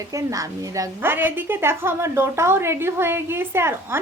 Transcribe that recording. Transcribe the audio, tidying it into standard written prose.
নামিয়ে রাখবো। আর এদিকে দেখো আমার ডোটাও রেডি হয়ে গিয়েছে। আর